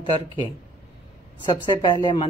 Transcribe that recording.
उतर के सबसे पहले।